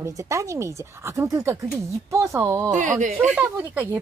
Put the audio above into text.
우리 이제 따님이 이제, 아, 그럼 그러니까 그게 이뻐서, 네, 네. 키우다 보니까.